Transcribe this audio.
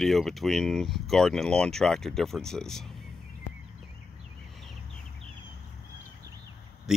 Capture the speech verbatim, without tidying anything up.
Video between garden and lawn tractor differences. The